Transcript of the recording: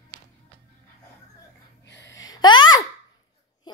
Ah!